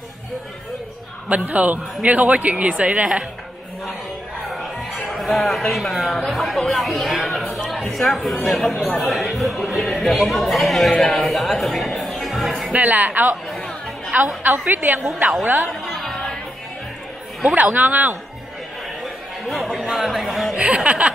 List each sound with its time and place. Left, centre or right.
1.3 s a woman's voice: right
4.5 s speech: centre
12.7 s a woman's voice: right
13.5 s chatter: centre
14.1 s a woman's voice: right
15.7 s music: centre
16.0 s music: centre
17.7 s a woman's voice: right
19.4 s speech: centre
20.5 s speech: right